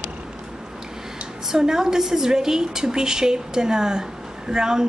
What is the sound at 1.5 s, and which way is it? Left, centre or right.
Speech, centre.